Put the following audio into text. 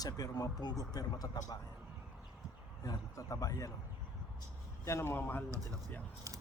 Pero mga punggok pero matataba yan. Yan, matataba yan. Oh. Yan ang mga mahal na tilapia.